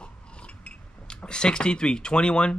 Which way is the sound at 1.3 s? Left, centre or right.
Left.